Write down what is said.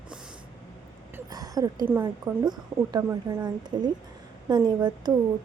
ರೊಟ್ಟಿ ಮಾಡಿಕೊಂಡು ಊಟ ಮಾಡೋಣ ಅಂಥೇಳಿ ನಾನಿವತ್ತು.